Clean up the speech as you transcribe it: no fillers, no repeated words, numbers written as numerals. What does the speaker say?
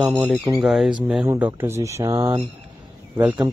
अस्सलामुअलैकुम गाइस, मैं हूं डॉक्टर ज़ीशान। Welcome.